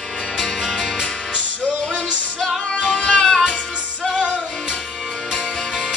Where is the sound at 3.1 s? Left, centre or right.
Left.